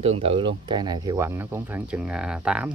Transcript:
Tương tự luôn, cây này thì hoành nó cũng khoảng chừng 8.